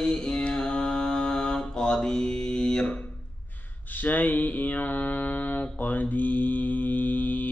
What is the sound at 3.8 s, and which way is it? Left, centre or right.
Mantra, left.